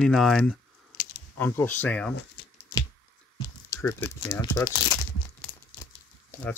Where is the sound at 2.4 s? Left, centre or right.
Left.